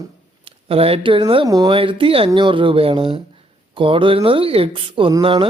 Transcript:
Rate വരുന്നത് 3500 രൂപയാണ്. Code വരുന്നത് X1 ആണ്.